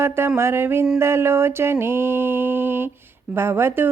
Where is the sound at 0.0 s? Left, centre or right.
Right.